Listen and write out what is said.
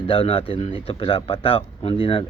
Daw natin ito pinapatak. Kung di na.